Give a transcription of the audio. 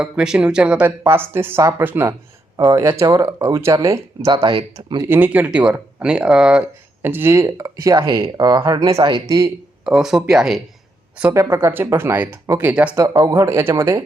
Question विचारले जात आहेत, 5 ते 6 प्रश्न याच्यावर विचारले जात आहेत, म्हणजे इनइक्वॅलिटीवर. आणि यांची जी ही आहे, हार्डनेस आहे, ती सोपी आहे. सोप्या प्रकारचे प्रश्न आहेत. ओके, जास्त अवघड याच्यामध्ये.